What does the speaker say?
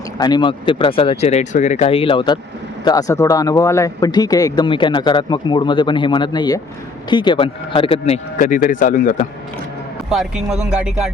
आणि मग ते प्रसादाचे रेट्स वगैरे काहीही लावतात. तर असा थोडा अनुभव आला आहे, पण ठीक आहे, एकदम मी काय नकारात्मक मूडमध्ये पण हे म्हणत नाही आहे. ठीक आहे, पण हरकत नाही, कधीतरी चालून जातं. पार्किंगमधून गाडी काढ.